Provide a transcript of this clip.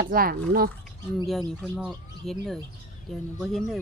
ล่างเนาะ เดี๋ยวนี้เพิ่นบ่เห็นเลย เดี๋ยวนี้บ่เห็นเลย